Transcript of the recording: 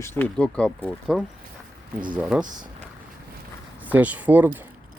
Пішли до капота. Зараз. Це ж Ford.